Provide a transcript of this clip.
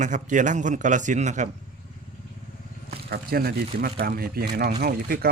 นะครับเจรังคนกาฬสินธุ์นะครับ ครับเชียนนาดีสิมาตามให้พี่ให้น้องเฮาอีกคือเก่า